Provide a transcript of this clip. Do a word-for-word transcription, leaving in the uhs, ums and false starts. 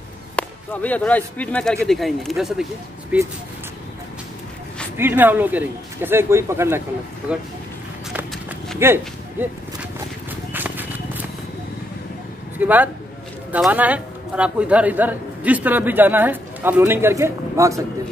तो अभी थोड़ा स्पीड में करके दिखाएंगे। इधर से देखिए, स्पीड स्पीड में हम लोग करेंगे। कैसे कोई पकड़ ला, पकड़, ओके, ये उसके बाद दबाना है और आपको इधर इधर जिस तरह भी जाना है आप रोलिंग करके भाग सकते हो।